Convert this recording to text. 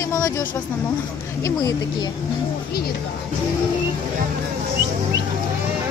И молодежь в основном. И мы такие. И еда.